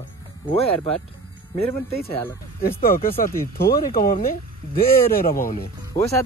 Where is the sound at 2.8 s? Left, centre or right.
Left.